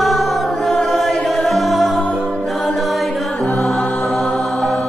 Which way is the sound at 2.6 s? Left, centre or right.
Centre.